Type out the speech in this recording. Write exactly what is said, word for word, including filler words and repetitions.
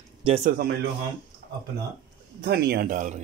जैसे समझ लो हम अपना धनिया डाल रहे हैं।